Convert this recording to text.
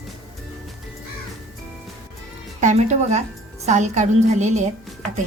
Tomato बघा साल काढून झालेले आहेत. आता.